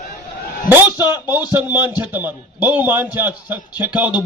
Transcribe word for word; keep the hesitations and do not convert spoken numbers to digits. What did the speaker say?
બહુ બહુ સન્માન છે તમારું, બહુ માન છે. આ શેખાવત.